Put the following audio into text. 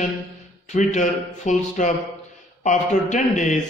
Twitter. After 10 days.